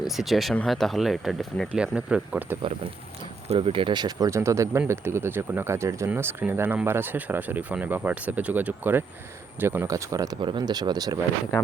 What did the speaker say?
Situation হয় তাহলে এটা ডেফিনেটলি আপনি প্রয়োগ করতে পারবেন। পুরো ভিডিওটা শেষ পর্যন্ত দেখবেন। ব্যক্তিগত যে কোনো কাজের জন্য স্ক্রিনে দেওয়া নাম্বার আছে, সরাসরি ফোনে বা হোয়াটসঅ্যাপে যোগাযোগ করে যে কোনো কাজ করাতে পারবেন দেশে বা দেশের বাইরে থেকে।